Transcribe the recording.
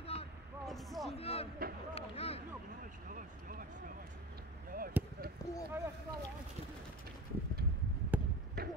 Yavaş, yavaş, yavaş, yavaş.